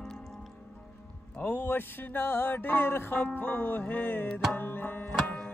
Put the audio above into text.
او اشنا ډېر ښه پوهېدلی.